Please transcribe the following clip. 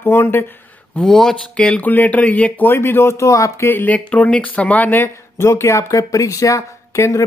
Font, watch, calculator, ये कोई भी दोस्तों आपके इलेक्ट्रॉनिक सामान है जो कि आपके परीक्षा केंद्र।